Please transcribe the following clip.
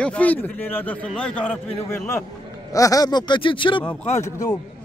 فين؟ الليلة هذا صليت وعرفت بيني وبين الله. ما بقيتي تشرب؟ ما بقاش كذوب.